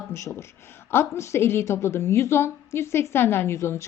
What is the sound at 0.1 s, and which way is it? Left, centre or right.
A woman's voice, left.